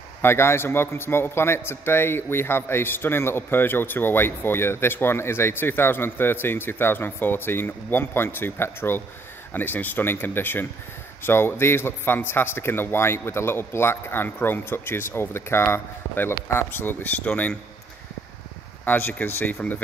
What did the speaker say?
Hi guys, and welcome to MotorPlanet. Today we have a stunning little Peugeot 208 for you. This one is a 2013-2014 1.2 petrol, and it's in stunning condition. So these look fantastic in the white with the little black and chrome touches over the car. They look absolutely stunning, as you can see from the